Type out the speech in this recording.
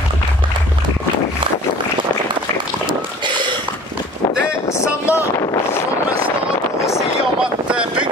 Det samme som slagordet sier om at.